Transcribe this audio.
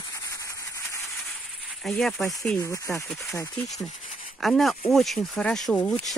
А я посею вот так вот хаотично. Она очень хорошо улучшает.